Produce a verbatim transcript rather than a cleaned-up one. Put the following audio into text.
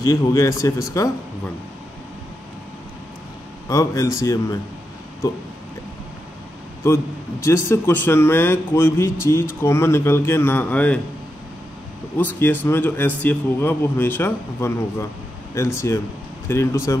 ये हो गया H C F इसका वन। अब L C M में तो तो जिस क्वेश्चन में कोई भी चीज़ कॉमन निकल के ना आए तो उस केस में जो H C F होगा वो हमेशा वन होगा। L C M three into seven.